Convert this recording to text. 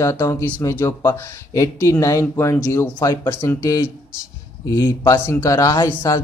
चाहता हूँ कि इसमें जो 89.05% ही पासिंग का रहा है इस साल।